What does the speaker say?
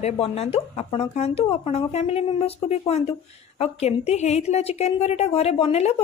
ବନାନ୍ତୁ, ଆପଣ ଖାଆନ୍ତୁ, ଆପଣଙ୍କ ଫ୍ୟାମିଲି ମେମ୍ବର୍ସକୁ ବି ଖୁଆନ୍ତୁ। ଆଉ କେମିତି ହେଇଥିଲା ଚିକେନ୍ କରିଟା ଘରେ ବନେଇଲା।